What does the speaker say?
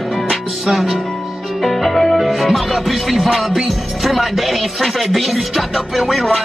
My God, please free Von B. Free my daddy and free Fat B. We strapped up and we run.